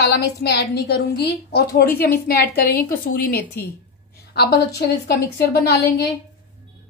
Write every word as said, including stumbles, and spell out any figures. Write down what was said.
मैं इसमें ऐड नहीं करूंगी। और थोड़ी सी हम इसमें ऐड करेंगे कसूरी मेथी। अब बस अच्छे से इसका मिक्सचर बना लेंगे।